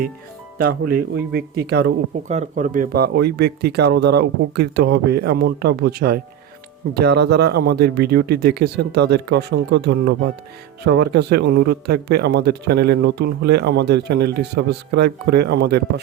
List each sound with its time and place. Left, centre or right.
0.6 s speech: right